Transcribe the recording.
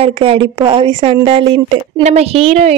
இருக்கு, அடிப்பாவி சண்டாளின்ட்டு. நம்ம ஹீரோ.